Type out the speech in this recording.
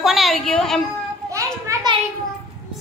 કોને આવી ગયું એમ?